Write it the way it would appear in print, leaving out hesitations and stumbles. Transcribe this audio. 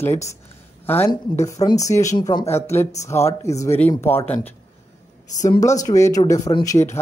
And differentiation from athlete's heart is very important. Simplest way to differentiate